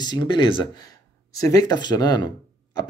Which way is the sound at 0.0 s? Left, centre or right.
Centre.